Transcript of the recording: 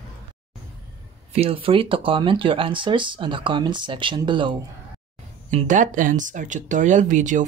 Feel free to comment your answers on the comment section below. And that ends our tutorial video.